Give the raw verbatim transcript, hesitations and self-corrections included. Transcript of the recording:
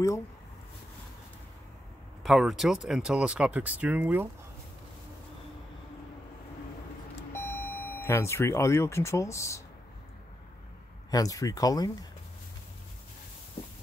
Wheel, power tilt and telescopic steering wheel, hands-free audio controls, hands-free calling.